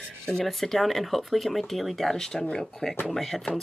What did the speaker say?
I'm gonna sit down and hopefully get my daily Dadish done real quick while my headphones